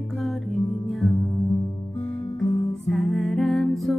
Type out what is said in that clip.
걸으며 그 사람.